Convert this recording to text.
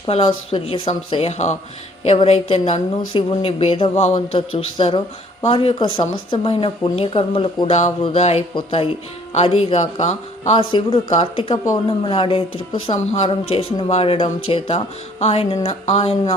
ఫలాసూర్య సంశయ. ఎవరైతే నన్ను శివుణ్ణి భేదభావంతో చూస్తారో వారి యొక్క సమస్తమైన పుణ్యకర్మలు కూడా వృధా అయిపోతాయి. అదీగాక ఆ శివుడు కార్తీక పౌర్ణమి నాడే త్రిపుర సంహారం చేసిన వాడడం చేత ఆయన